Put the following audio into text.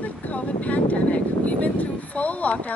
The COVID pandemic, we've been through full lockdown.